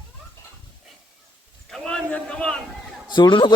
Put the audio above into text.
सोडू नको.